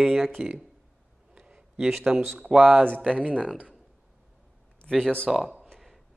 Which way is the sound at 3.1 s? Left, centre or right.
Right.